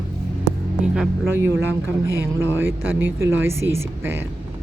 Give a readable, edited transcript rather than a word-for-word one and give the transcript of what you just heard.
นี่ครับ เราอยู่รามคำแหง100ตอนนี้คือ148